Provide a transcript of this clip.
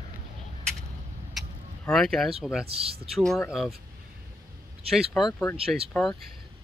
All right, guys, well, that's the tour of Chase Park, Burton Chase Park.